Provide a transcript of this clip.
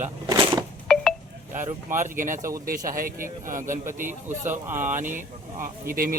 या route march घेण्याचा उद्देश आहे की गणपती उत्सव आणि ईद.